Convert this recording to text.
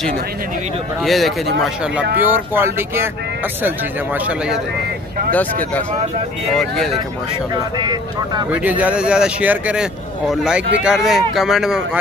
जी ने ये देखें जी माशाल्लाह प्योर क्वालिटी के हैं, असल चीज़ है माशाल्लाह। ये देखें 10 के 10। और ये देखें माशाल्लाह, वीडियो ज़्यादा से ज़्यादा शेयर करें और लाइक भी कर दें, कमेंट में।